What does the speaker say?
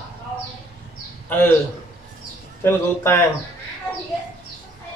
អឺចឹងលោកគ្រូតាំង។